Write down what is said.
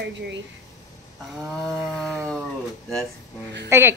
Surgery. Oh, that's funny. Okay.